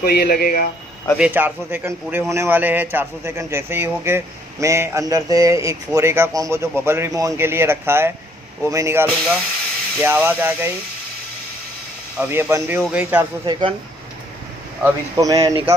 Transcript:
तो ये लगेगा। अब ये 400 सेकंड पूरे होने वाले हैं। 400 सेकंड जैसे ही हो गए, मैं अंदर से एक 4A का कॉम्बो जो बबल रिमूविंग के लिए रखा है वो मैं निकालूंगा। ये आवाज़ आ गई, अब ये बंद भी हो गई 400 सेकंड। अब इसको मैं निकाल।